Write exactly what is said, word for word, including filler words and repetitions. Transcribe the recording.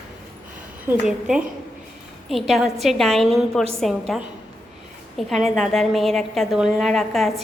যেতে। এটা হচ্ছে ডাইনিং পোর্শনটা। এখানে দাদার মেয়ের একটা দোলনা রাখা আছে।